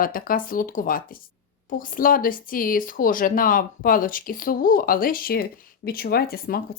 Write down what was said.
Така солодкуватість. По сладості схоже на палочки сову, але ще відчувається смак.